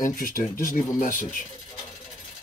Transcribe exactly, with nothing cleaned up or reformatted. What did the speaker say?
Interested, just leave a message.